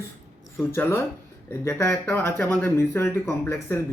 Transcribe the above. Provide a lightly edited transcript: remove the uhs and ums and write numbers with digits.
শৌচালয়, যেটা একটা আছে আমাদের মিউনিসিপ্যালিটি কমপ্লেক্সের।